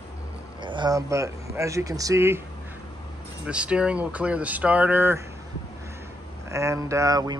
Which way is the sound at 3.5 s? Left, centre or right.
Centre.